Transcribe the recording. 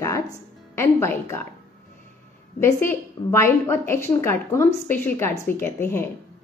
Cards and wild card. वैसे wild और action card को हम स्पेशल कार्ड्स भी कहते हैं।